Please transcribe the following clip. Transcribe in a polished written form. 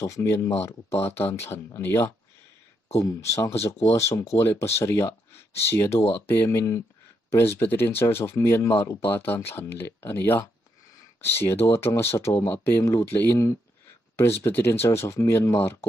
Of Myanmar upa atan thlan a ni a. Kum 1997 ah Siado ah pemin Presbyterian Church of Myanmar upa atan thlan leh a ni a. Siado atanga Satawmah pem lut lehin Presbyterian Church of Myanmar.